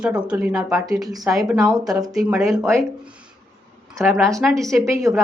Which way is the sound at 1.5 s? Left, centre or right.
Centre.